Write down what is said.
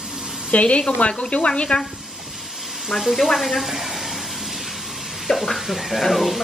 Chị đi, con mời cô chú ăn với con. Mời cô chú ăn đi con. Trời.